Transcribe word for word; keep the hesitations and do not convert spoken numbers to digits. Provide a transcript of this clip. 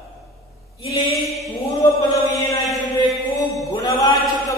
ಇಲ್ಲಿ ಪೂರ್ವ ಪದವು ಏನಾಗಿರ್ಬೇಕು? ಗುಣವಾಚಕ.